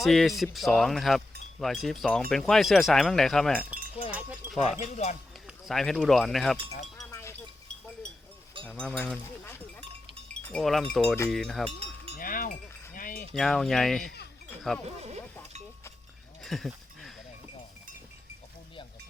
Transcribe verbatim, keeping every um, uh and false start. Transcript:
สี่สิบสองนะครับร้อยสี่สิบสองเป็นควายเสื้อสายมั่งไหนครับแม่ พ่อ เพชรอุดร สายเพชรอุดรนะครับ อ่ามามาคน โอ้ลำโตดีนะครับ ยาวไง ยาวใหญ่ ครับ ก็ผู้เลี้ยงกับ